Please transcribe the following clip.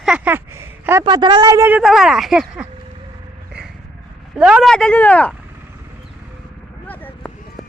હવે પથરા લાવી દેજો તમારા. દોડો, જલ્દી દોડો.